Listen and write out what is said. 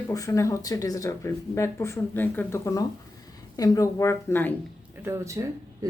পোর্শনে হচ্ছে digital print, back পোর্শনে কিন্তু কোনো এমব্রো ওয়ার্ক নাই। এটা হচ্ছে।